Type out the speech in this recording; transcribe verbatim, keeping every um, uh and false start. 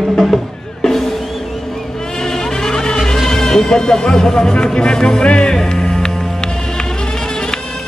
Un fuerte aplauso también al jinete, hombre.